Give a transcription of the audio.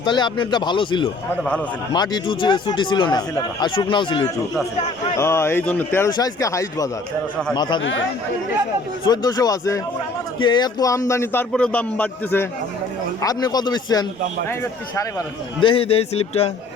তাহলে আপনারটা ভালো ছিল, ভালো ছিল, মাটি ছুটি ছিল না, আর শুকনাও ছিল একটু। এই জন্য 1300 আজকে হাইট বাজার, মাথা দিতে 1400 আছে। কি এত আমদানি, তারপরে দাম বাড়তেছে। আপনি কত বেচছেন? দেখি দেখি স্লিপটা।